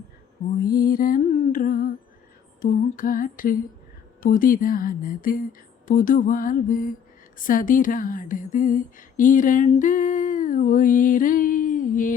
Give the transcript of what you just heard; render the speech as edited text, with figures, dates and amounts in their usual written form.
உயிரன்றோ. பூங்காற்று புதிதானது, புதுவாழ்வு சதிராடுது, இரண்டு உயிரை.